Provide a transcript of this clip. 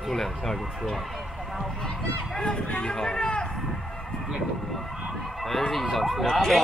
就两下就出了。1号，全是一脚出。